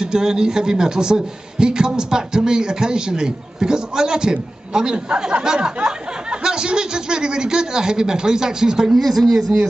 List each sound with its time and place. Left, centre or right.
0.0 s a man's voice: centre
8.9 s speech: centre